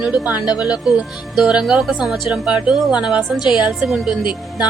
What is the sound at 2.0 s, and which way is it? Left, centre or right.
Speech, centre.